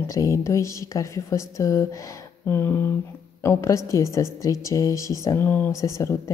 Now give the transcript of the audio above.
Între ei doi și că ar fi fost o prostie să strice și să nu se sărute.